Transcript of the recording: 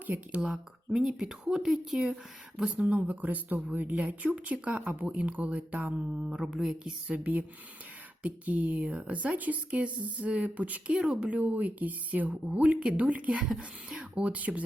Як і лак. Мені підходить, в основному використовую для чубчика, або інколи там роблю якісь собі такі зачіски з пучки роблю, якісь гульки, дульки, от, щоб